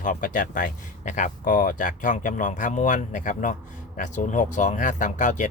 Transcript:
อบก็จัดไปนะครับ ก็จากช่องจำลองผ้ามวนนะครับเนาะนะ062539